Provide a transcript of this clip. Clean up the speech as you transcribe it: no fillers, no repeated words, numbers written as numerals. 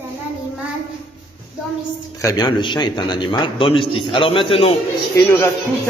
Un animal domestique. Très bien, le chien est un animal domestique. Alors maintenant, il nous reste tout.